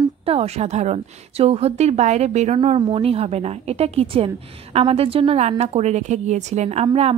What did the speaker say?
অসাধারণ, চৌহদ্দির বাইরে বেরোনোর মনই হবে না। এটা কিচেন, আমাদের জন্য রান্না করে রেখে গিয়েছিলেন। আমরা।